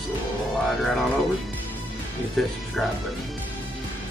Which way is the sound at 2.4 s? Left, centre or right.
Centre.